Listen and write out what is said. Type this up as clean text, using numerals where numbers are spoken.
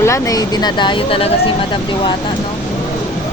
Ulan eh, dinadayo talaga si Madam Diwata, no?